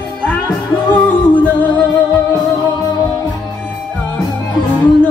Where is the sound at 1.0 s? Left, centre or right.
Centre.